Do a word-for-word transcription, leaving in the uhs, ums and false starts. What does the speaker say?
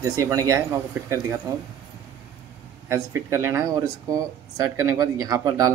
जैसे ये बन गया है, मैं आपको फिट कर दिखाता हूँ। ऐसे फिट कर लेना है और इसको सेट करने के बाद यहाँ पर डालना।